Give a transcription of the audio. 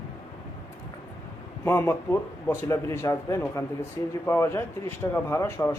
Mohammadpur Basila bridge আসবেন, ওখান থেকে সিএনজি পাওয়া যায়, 30 টাকা ভাড়া, সরাসরি।